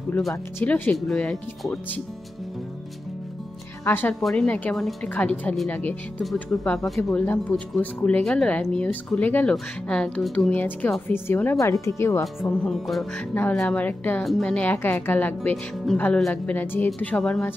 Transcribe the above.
বাকি ছিল সেগুলোই আর কি করছি। আসার পরে না কেমন একটা খালি খালি লাগে। তো পুচকুর পাপাকে বললাম, পুচকু স্কুলে গেল, আমিও স্কুলে গেল, তো তুমি আজকে অফিস যেও না, বাড়ি থেকে work from home করো, নাহলে আমার একটা মানে একা একা লাগবে, ভালো লাগবে না। যেহেতু সবার মাঝ।